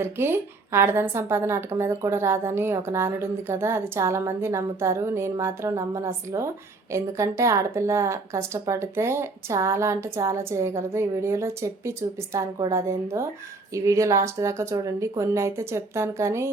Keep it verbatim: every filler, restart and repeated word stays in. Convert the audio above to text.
అందరికీ ఆడదాని సంపాదన అటక మీద కూడా రాదని ఒక నానుడు ఉంది కదా, అది చాలామంది నమ్ముతారు. నేను మాత్రం నమ్మను అసలు. ఎందుకంటే ఆడపిల్ల కష్టపడితే చాలా అంటే చాలా చేయగలదు. ఈ వీడియోలో చెప్పి చూపిస్తాను కూడా అదేందో. ఈ వీడియో లాస్ట్ దాకా చూడండి. కొన్ని అయితే చెప్తాను కానీ.